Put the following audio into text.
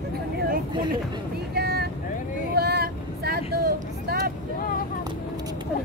3, 2, 1, stop.